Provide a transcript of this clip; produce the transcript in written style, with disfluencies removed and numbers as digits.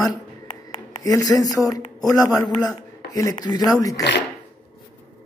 El sensor o la válvula electrohidráulica.